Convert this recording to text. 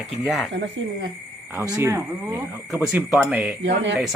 กินยาก เอามาซิมไง เอาซิมนี่เอาคือไปซิมตอนไหน เดี๋ยวเนี่ย ไก่